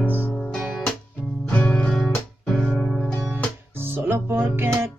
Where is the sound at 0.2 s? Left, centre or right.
Centre.